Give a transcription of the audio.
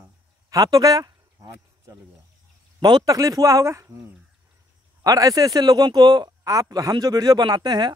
हाथ तो गया, हाथ चल गया, बहुत तकलीफ हुआ होगा। और ऐसे ऐसे लोगों को आप, हम जो वीडियो बनाते हैं।